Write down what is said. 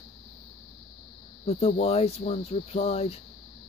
But the wise ones replied,